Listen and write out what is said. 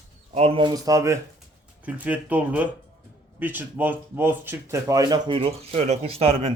Almamız tabi külfiyetli oldu. Bir çift boz çift tepe ayna kuyruk. Şöyle kuşları ben.